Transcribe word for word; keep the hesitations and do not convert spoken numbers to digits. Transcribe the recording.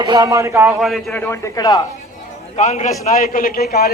గ్రామానికి ఆహ్వానించినటువంటి ఇక్కడ కాంగ్రెస్ నాయకులకి కార్య.